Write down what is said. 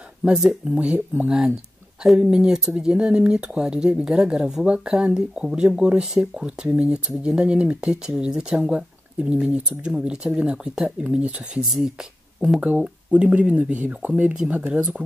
maze umuhe umwanya. Hari ibimenyetso bigendana n'imyitwarire bigaragara vuba kandi ku buryo bworoshye kuruta ibimenyetso bigendanye n'imitekerereze cyangwa ibimenyetso by'umubiri cyangwa ibyo nakwita ibimenyetso fizike. Umugabo uri muri bino bihe bikomeye by'impagarara zo ku.